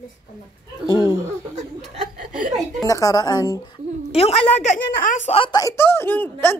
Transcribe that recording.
Nakaraan. Yung alaga niya na aso ata ito. Yung